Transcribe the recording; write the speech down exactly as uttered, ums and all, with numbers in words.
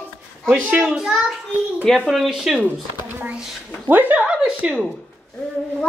With shoes? You gotta put on your shoes. My shoes. Where's your other shoe?